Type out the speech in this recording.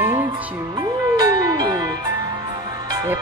É.